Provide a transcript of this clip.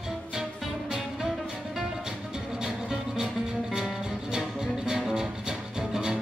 (no speech)